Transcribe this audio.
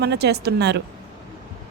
చేస్తున్నారు.